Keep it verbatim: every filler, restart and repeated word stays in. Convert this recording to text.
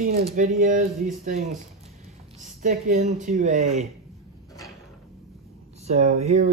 Seen his videos, these things stick into a, so here we